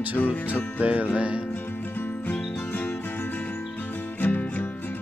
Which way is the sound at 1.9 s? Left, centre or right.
Left.